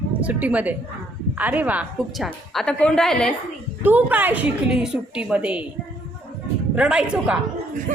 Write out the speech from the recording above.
सुट्टीमध्ये? अरे वा, खूप छान. आता कोण राहिलंय? तू काय शिकली सुट्टीमध्ये? रडायचो का?